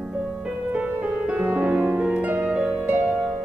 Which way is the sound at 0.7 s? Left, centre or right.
Right.